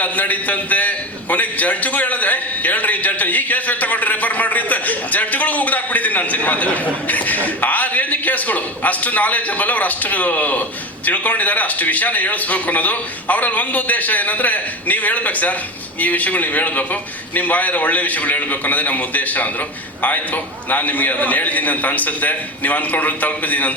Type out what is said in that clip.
ಅದ್ ನಡೀತಂತೆ. ಕೊನೆಗೆ ಜಡ್ಜ್ಗೂ ಹೇಳದೆ, ಹೇಳ್ರಿ ಜಡ್ಜ್, ಈ ಕೇಸ್ ತಗೊಂಡ್ರಿ ರೆಫರ್ ಮಾಡ್ರಿ ಅಂತ ಜಡ್ಜ್ಗಳು ಉಗ್ದಾಕ್ಬಿಟ್ಟಿದ್ದೀನಿ ನಾನು ಸಿನಿಮಾದಲ್ಲಿ. ಆ ರೇಂಜ್ ಕೇಸ್ಗಳು. ಅಷ್ಟು ನಾಲೆಜಬಲ್ ಅವ್ರು, ಅಷ್ಟು ತಿಳ್ಕೊಂಡಿದ್ದಾರೆ, ಅಷ್ಟು ವಿಷಯನ ಹೇಳಿಸ್ಬೇಕು ಅನ್ನೋದು ಅವರಲ್ಲಿ ಒಂದು ಉದ್ದೇಶ. ಏನಂದ್ರೆ, ನೀವು ಹೇಳ್ಬೇಕು ಸರ್, ಈ ವಿಷಯಗಳು ನೀವು ಹೇಳ್ಬೇಕು, ನಿಮ್ಮ ಬಾಯರ ಒಳ್ಳೆ ವಿಷಯಗಳು ಹೇಳ್ಬೇಕು ಅನ್ನೋದೇ ನಮ್ಮ ಉದ್ದೇಶ ಅಂದರು. ಆಯಿತು, ನಾನು ನಿಮಗೆ ಅದನ್ನ ಹೇಳಿದ್ದೀನಿ ಅಂತ ಅನ್ಸುತ್ತೆ, ನೀವು ಅನ್ಕೊಂಡ್ರೆ ತಲುಪಿದ್ದೀನಿ ಅಂತ.